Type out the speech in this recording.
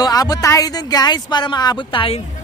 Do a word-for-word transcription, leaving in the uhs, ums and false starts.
So, abot tayo dun guys para maabot tayo.